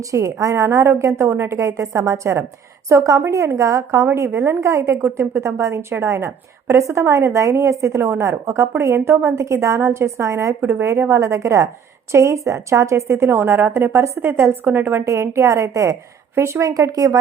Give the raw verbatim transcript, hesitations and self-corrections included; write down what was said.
ఆయన అనారోగ్యంతో ఉన్నట్టుగా అయితే సమాచారం. సో కామెడియన్గా, కామెడీ విలన్గా అయితే గుర్తింపు సంపాదించాడు ఆయన. ప్రస్తుతం ఆయన దయనీయ స్థితిలో ఉన్నారు. ఒకప్పుడు ఎంతో మందికి దానాలు చేసిన ఆయన ఇప్పుడు వేరే వాళ్ళ దగ్గర చేయి చాచే స్థితిలో ఉన్నారు. అతని పరిస్థితి తెలుసుకున్నటువంటి ఎన్టీఆర్ అయితే ఫిష్ వెంకట్కి.